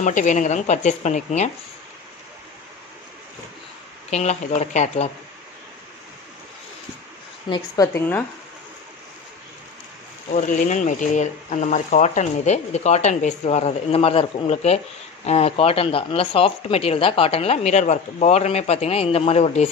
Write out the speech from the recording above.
மட்டும் வேணுங்கிறவங்க பர்ச்சேஸ் பண்ணிக்கோங்க. ஓகேங்களா? இதோட கேட்லாக். நெக்ஸ்ட் பார்த்திங்கன்னா ஒரு லினன் மெட்டீரியல், அந்த மாதிரி காட்டன். இது காட்டன் பேஸில் வர்றது. இந்த மாதிரி தான் இருக்கும் உங்களுக்கு. காட்டன் தான், நல்லா சாஃப்ட் மெட்டீரியல் தான். காட்டனில் மிரர் ஒர்க். பார்டருமே பார்த்தீங்கன்னா இந்த மாதிரி ஒரு டிசைன்.